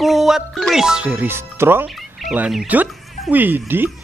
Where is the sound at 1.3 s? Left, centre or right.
Right.